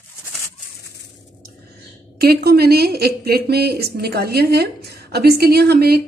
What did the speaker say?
Cake को मैंने एक प्लेट में निकाल लिया है। अब इसके लिए हम एक